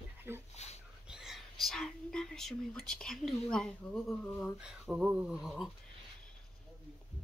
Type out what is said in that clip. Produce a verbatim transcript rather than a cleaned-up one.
Show me what you can do. I oh, oh.